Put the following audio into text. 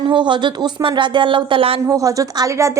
হযরত উসমান রাদিয়াল্লাহু তাআলা আনহু, হযরত আলী।